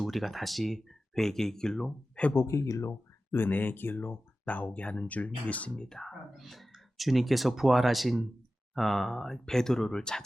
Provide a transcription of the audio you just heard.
우리가 다시 회개의 길로, 회복의 길로, 은혜의 길로 나오게 하는 줄 믿습니다. 주님께서 부활하신 베드로를 찾아.